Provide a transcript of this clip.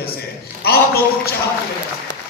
से है, आप लोगों की चाहत की वजह से।